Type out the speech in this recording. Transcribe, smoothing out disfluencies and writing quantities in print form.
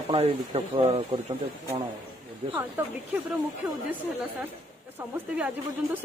ଆପଣ ଏଇ ବିକ୍ଷୋଭ କରୁଛନ୍ତି, କ'ଣ ଉଦ୍ଦେଶ୍ୟ? ହଁ, ତ ବିକ୍ଷୋଭର ମୁଖ୍ୟ ଉଦ୍ଦେଶ୍ୟ ହେଲା ସାର୍, ସମସ୍ତେ ବି ଆଜି ପର୍ଯ୍ୟନ୍ତ।